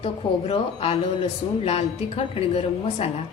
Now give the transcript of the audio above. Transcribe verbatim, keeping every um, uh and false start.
तर खोबरं, आलं, लसूण, लाल तिखट आणि गरम मसाला.